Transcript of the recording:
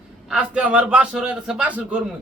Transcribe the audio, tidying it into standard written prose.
আজকে আমার বাসর আছে, বাসর করবো।